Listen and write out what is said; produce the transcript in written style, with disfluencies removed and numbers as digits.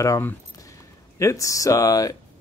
It's